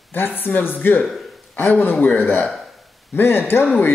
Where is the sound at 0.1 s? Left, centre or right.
Left.